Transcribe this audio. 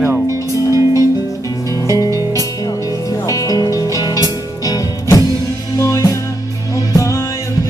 Моя одна.